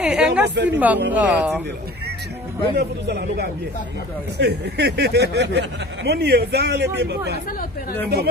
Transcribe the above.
Enga simbanga. Moni ozala bien papa.